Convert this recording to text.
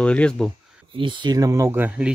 Лес был и сильно много листьев.